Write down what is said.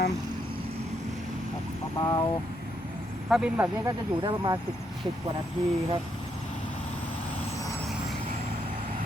ครับเบาๆ ถ้าบินแบบนี้ก็จะอยู่ได้ประมาณ10กว่านาทีครับ